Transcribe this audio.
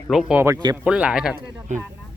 หลวงพ่อเพิ่นเก็บคนหลายครับ